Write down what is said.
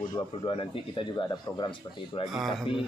2022 nanti kita juga ada program seperti itu lagi, tapi